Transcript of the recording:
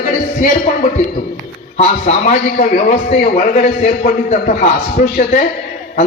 ಸೇರ್ಕೊಂಡ್ಬಿಟ್ಟಿತ್ತು. ಆ ಸಾಮಾಜಿಕ ವ್ಯವಸ್ಥೆಯ ಒಳಗಡೆ ಸೇರ್ಕೊಂಡಿದ್ದಂತಹ ಅಸ್ಪೃಶ್ಯತೆ.